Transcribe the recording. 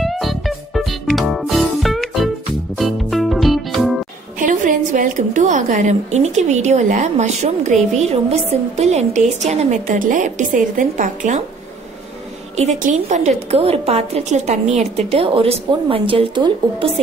Hello friends, welcome to Aagaram. இன்னைக்கு வீடியோவில் mushroom gravy ரொம்ப சிம்பிள் அண்ட் டேஸ்டியான மெத்தடில் எப்படி செய்கிறதுன்னு பார்க்கலாம். இதை க்ளீன் பண்ணுறதுக்கு ஒரு பாத்திரத்தில் தண்ணி எடுத்துட்டு ஒரு ஸ்பூன் மஞ்சள் தூள், உப்பு.